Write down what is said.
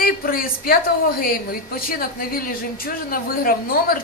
Приз п'ятого гейму «Відпочинок на віллі Жемчужина» виграв номер.